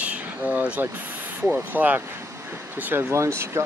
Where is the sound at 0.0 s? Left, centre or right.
Centre.